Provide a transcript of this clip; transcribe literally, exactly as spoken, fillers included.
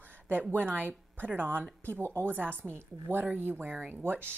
that when I put it on, people always ask me, what are you wearing? What